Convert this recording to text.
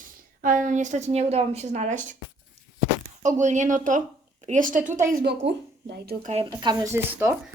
Ale no niestety nie udało mi się znaleźć. Ogólnie no to jeszcze tutaj z boku, daj tu kamerzysto.